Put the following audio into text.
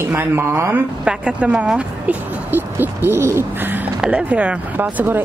My mom back at the mall. I live here. About to go to